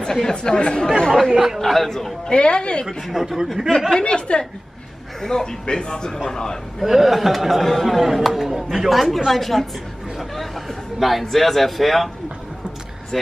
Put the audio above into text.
Jetzt geht's los. Also. Erik, wie bin ich denn? Die Beste von allen. Danke, mein Schatz. Nein, sehr, sehr fair. Sehr